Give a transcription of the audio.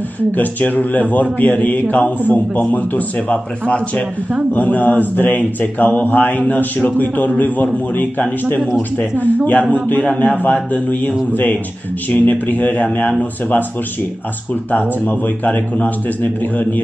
Căci cerurile vor pieri ca un fum, pământul se va preface în zdrențe, ca o haină și locuitorii lui vor muri ca niște muște, iar mântuirea mea va dănui în veci și neprihănirea mea nu se va sfârși. Ascultați-mă voi care cunoașteți neprihănirea.